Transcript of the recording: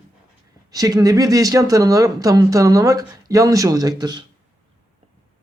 şeklinde bir değişken tanımlamak yanlış olacaktır.